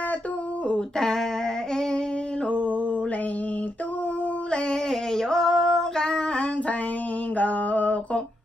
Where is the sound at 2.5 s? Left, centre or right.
Left.